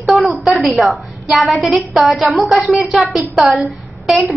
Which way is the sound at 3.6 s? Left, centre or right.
Centre.